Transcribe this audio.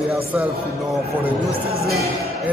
Themselves, for the new season.